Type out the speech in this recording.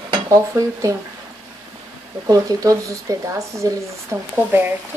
Qual foi o tempo? Eu coloquei todos os pedaços, eles estão cobertos.